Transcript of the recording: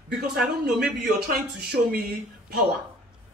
Because I don't know, maybe you're trying to show me power.